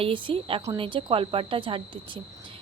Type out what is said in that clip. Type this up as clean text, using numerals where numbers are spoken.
AC এখন এই যে কলপাটটা ঝাড় দিচ্ছি।